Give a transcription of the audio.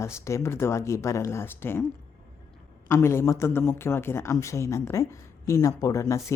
ಅಷ್ಟೇ, ಮೃದುವಾಗಿ ಬರಲ್ಲ ಅಷ್ಟೇ. ಆಮೇಲೆ ಮತ್ತೊಂದು ಮುಖ್ಯವಾಗಿರೋ ಅಂಶ ಏನಂದರೆ, ಈನೋ ಪೌಡರ್ನ.